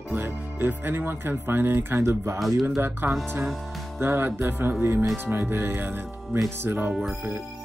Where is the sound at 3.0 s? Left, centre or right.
Right.